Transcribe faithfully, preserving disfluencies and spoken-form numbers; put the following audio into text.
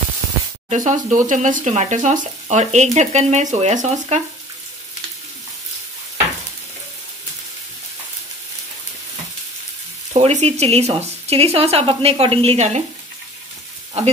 Tomato sauce, दो चम्मच tomato sauce और एक ढक्कन में सोया सॉस का, थोड़ी सी chilli sauce. Chilli sauce आप अपने अकॉर्डिंगली डालें। अब।